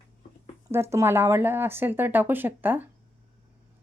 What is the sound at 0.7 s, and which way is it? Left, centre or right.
Speech, centre.